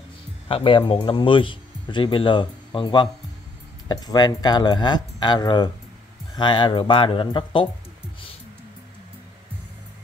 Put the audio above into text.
HBM 150, JBL vân vân. Advance KLH, AR 2, AR3 đều đánh rất tốt.